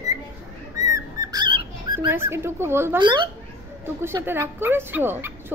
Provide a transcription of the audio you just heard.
তুমি আজকে টুকু বলবা না? টুকুর সাথে রাগ করেছো?